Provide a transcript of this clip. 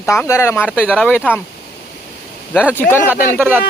थांब जरा, मारतोय जरा वेळ थांब जरा, चिकन खाते नंतर जात.